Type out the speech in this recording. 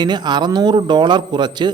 $600 കുറച്ച്.